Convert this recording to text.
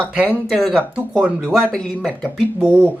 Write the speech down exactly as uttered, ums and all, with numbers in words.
แท้งเจอกับทุกคนหรือว่าไป rematch กับพิทบู